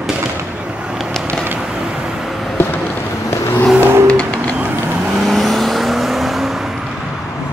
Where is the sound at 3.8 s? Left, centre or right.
Right.